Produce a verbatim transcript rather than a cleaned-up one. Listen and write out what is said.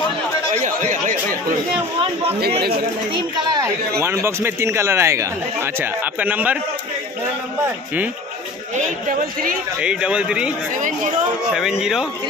भैया भैया भैया भैया। इसमें वन बॉक्स में तीन कलर आएगा। वन बॉक्स में तीन कलर आएगा। अच्छा, आपका नंबर? मेरा number hmm eight double three eight double three seven zero seven zero.